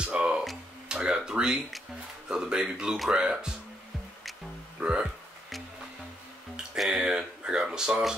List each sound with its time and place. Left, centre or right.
0.0 s a sound: centre
0.8 s speech: centre
4.7 s speech: centre
6.8 s speech: centre